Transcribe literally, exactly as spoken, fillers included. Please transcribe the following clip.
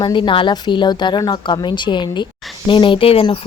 మంది నాలా ఫీల్ అవుతారో నాకు కమెంట్ చేయండి. నేనైతే ఏదైనా.